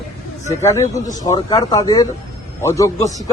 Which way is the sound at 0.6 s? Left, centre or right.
Centre.